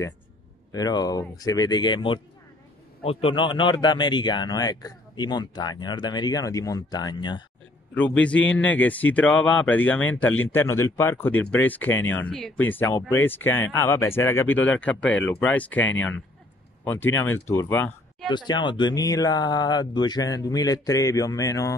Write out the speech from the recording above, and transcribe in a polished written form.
Però si vede che è molto, molto nordamericano, ecco, di montagna, nordamericano di montagna. Ruby's Inn che si trova praticamente all'interno del parco del Bryce Canyon. Sì. Quindi stiamo Bryce Canyon. Ah, vabbè, si era capito dal cappello, Bryce Canyon. Continuiamo il tour, va? Stiamo a 2200, 2003 più o meno.